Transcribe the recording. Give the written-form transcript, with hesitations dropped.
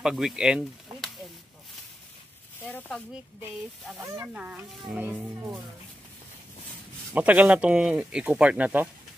Pag weekend? Weekend po. Pero pag weekdays, alam mo na, may school. Matagal na tong Eco Park na to?